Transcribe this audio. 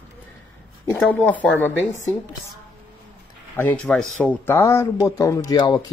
Então, de uma forma bem simples, a gente vai soltar o botão do dial aqui.